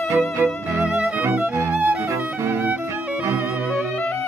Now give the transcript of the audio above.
(no speech)